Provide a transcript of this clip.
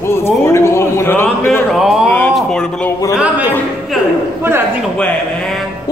Well, it's 40 below when I don't give up. It's 40 below when I don't give up. Put that thing away, man.